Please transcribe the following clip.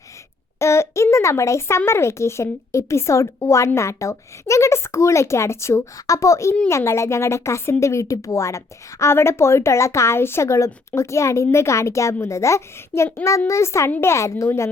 ഇന്ന് നമ്മുടെ summer vacation episode 1 ആട്ടോ. ഞങ്ങളുടെ സ്കൂളൊക്കെ അടച്ചു. അപ്പോൾ ഇന്ന് ഞങ്ങൾ ഞങ്ങളുടെ കസിന്റെ വീട്ടിൽ പോവാണ്. അവിടെ പോയിട്ടുള്ള കാഴ്ചകളും ഒക്കെയാണ് ഇന്ന് കാണിക്കാൻ പോകുന്നത്. അന്നൊരു സൺഡേ ആയിരുന്നു.